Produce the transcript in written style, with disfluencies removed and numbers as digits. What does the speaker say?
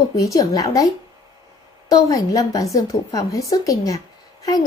Của quý trưởng lão đấy. Tô Hoành Lâm và Dương Thụ Phong hết sức kinh ngạc. Hai